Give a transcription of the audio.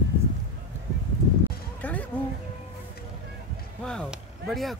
Karibu. Wow, habari yako?